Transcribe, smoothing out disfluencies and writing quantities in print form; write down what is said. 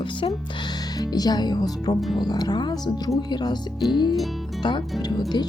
Я його спробувала раз, другий раз і так періодично.